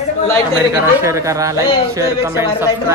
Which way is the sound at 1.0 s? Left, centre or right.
Centre.